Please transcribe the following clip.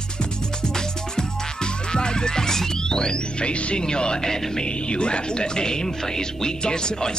Live and massive. When facing your enemy, you have to aim for his weakest point.